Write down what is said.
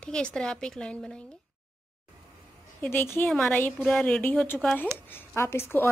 ठीक है, इस तरह आप एक लाइन बनाएंगे। ये देखिए हमारा ये पूरा रेडी हो चुका है। आप इसको।